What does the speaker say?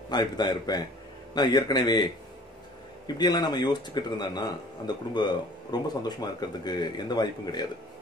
நான் இப்படி தான் இருப்பேன், நான் ஏற்கனவே இப்படியெல்லாம் நம்ம யோசிச்சுக்கிட்டு இருந்தான்னா அந்த குடும்பம் ரொம்ப சந்தோஷமா இருக்கிறதுக்கு எந்த வாய்ப்பும் கிடையாது.